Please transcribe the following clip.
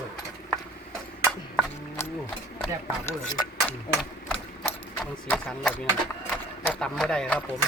แซ่บปากเวอร์ดิ มันสีสันเลยพี่น้อง ก็ตำไม่ได้ครับผม